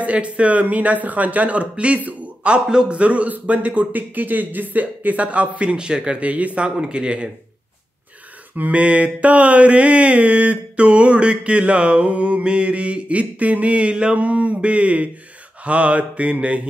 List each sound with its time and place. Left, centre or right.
0.0 s mantra: right
5.7 s speech: right
8.5 s mantra: right
8.8 s mantra: right
14.2 s mantra: right